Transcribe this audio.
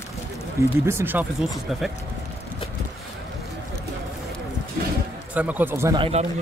Die bisschen scharfe Soße ist perfekt. Zeig mal kurz auf seine Einladung hier.